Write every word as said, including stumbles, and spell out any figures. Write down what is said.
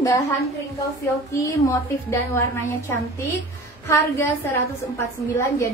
Bahan crinkle silky, motif dan warnanya cantik. Harga seratus empat puluh sembilan. Jadi